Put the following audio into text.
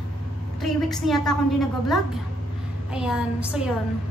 3 weeks na yata akong hindi nag-vlog. Ayan, so yun.